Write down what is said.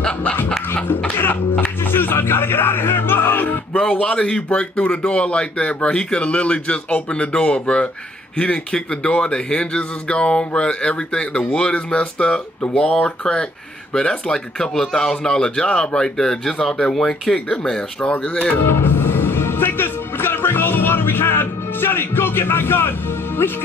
Get up! Get your shoes on! Gotta get out of here! Move! Bro, why did he break through the door like that, bro? He could have literally just opened the door, bro. He didn't kick the door. The hinges is gone, bro. Everything, the wood is messed up. The wall cracked. But that's like a couple of thousand-dollar job right there, just off that one kick. This man's strong as hell. Take this! We've got to bring all the water we can! Shelly, go get my gun! Which